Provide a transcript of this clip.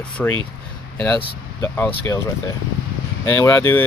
Free, and that's all the scales right there. And what I do